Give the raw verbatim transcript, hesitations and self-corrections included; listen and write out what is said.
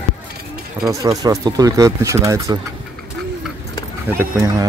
Раз, раз, раз. Тут только это начинается. Я так понимаю.